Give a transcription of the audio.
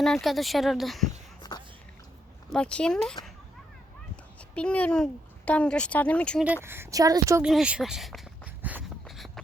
Arkadaşlar orada. Bakayım mı? Bilmiyorum tam gösterdim mi çünkü de dışarıda çok güneş var.